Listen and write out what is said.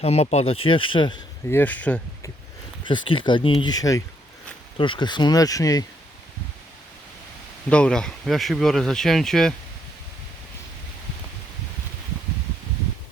A ma padać jeszcze przez kilka dni. Dzisiaj troszkę słoneczniej. Dobra, ja się biorę za cięcie.